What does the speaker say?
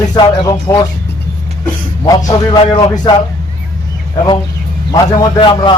Officer এবং force, মৎস্য বিভাগের অফিসার এবং মাঝে মধ্যে আমরা।